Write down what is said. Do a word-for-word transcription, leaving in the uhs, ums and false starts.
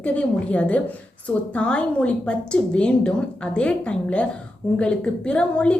இருக்கவே முடியாது. ஸோ தாய்மொழி பற்று வேண்டும். அதே டைமில் உங்களுக்கு பிற மொழி.